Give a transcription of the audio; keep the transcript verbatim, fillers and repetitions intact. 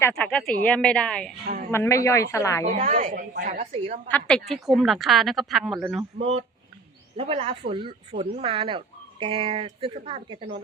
แต่สังกะสีอะไม่ได้ มันไม่ย่อยสลาย ไม่ได้สังกะสีลำบาก พลาสติกที่คลุมหลังคานั่นก็พังหมดเลยเนาะ หมด แล้วเวลาฝนฝนมาเนี่ยแกเครื่องซักผ้าแกจะนอน